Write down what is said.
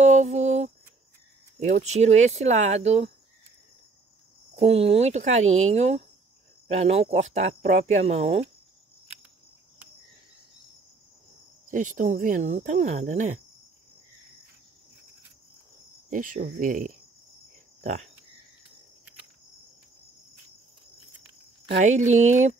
Novo, eu tiro esse lado com muito carinho, para não cortar a própria mão. Vocês estão vendo? Não tá nada, né? Deixa eu ver aí. Tá. Aí limpo.